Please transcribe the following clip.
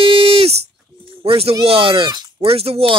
Where's the water? Where's the water?